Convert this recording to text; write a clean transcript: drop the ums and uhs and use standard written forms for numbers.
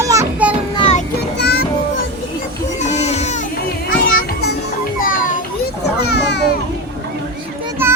Ayaklarında kötü bizi bırak. Ayaklarında lütfen. Kötü.